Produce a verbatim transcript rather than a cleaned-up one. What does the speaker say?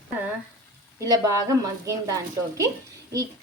ఇలా బాగా మగ్గిన దాంట్లోకి ఈ.